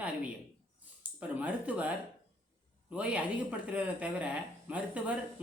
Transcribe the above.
அறிவியல். இப்போ மருத்துவர் நோயை அதிகப்படுத்துகிறத தவிர மருத்துவர்.